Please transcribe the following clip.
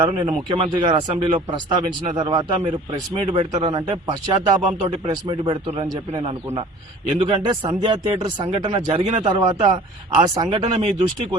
నేను ముఖ్యమంత్రి గారు అసెంబ్లీలో ప్రస్తావించిన తర్వాత మీరు ప్రెస్ మీట్ పెడతారని అంటే పశ్చాత్తాపంతో ప్రెస్ మీట్ పెడుతున్నారని చెప్పి నేను అనుకున్నా. ఎందుకంటే సంధ్యా థియేటర్ సంఘటన జరిగిన తర్వాత ఆ సంఘటన మీ దృష్టికి